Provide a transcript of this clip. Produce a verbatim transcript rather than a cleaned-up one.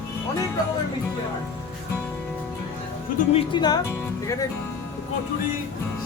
অনেক রকমের মিষ্টি আছে। শুধু মিষ্টি না, এখানে কচুরি।